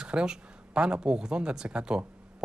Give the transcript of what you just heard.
Χρέος πάνω από 80%.